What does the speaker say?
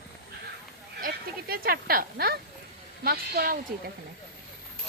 এক টিকিটে চারটা না? মাস্ক পরা উচিত এখানে।